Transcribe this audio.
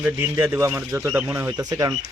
ডিম দিয়ে দেবো আমার যতটা মনে হইতেছে, কারণ।